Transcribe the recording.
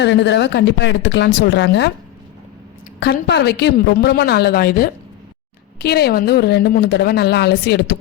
2 தடவை கண்டிப்பாக எடுத்துக்கலாம்னு சொல்கிறாங்க. கண் பார்வைக்கு ரொம்ப ரொம்ப நல்லதான் இது. கீரையை வந்து ஒரு 2-3 தடவை நல்லா அலசி எடுத்துக்கோ.